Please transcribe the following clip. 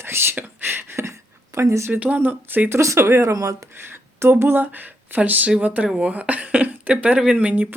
Так що, пані Світлано, цитрусовий аромат. То була фальшива тривога. Тепер він мені.